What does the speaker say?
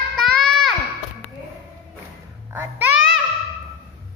Tan. Ote.